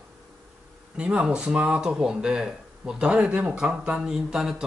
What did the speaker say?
今はもうスマートフォンでもう誰でも簡単にインターネット。